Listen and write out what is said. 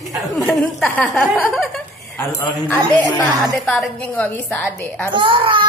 Mental. Harus orang yang Adek, adek tariknya nggak bisa, adek harus.